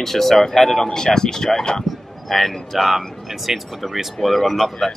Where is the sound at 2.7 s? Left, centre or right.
Centre.